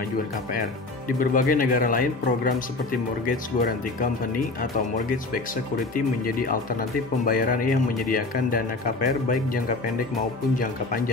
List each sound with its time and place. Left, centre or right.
1.0 s speech: centre